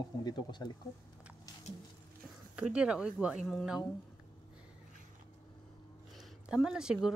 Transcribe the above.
Kung dito ko sa likod. Pwede ra oy gwa imong naong. Tama na siguro.